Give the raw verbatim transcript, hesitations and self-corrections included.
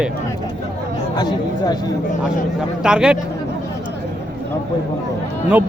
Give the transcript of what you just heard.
আশি পঁচাশি। আশি। আপনার টার্গেট? নব্বই পর্যন্ত। নব্বই।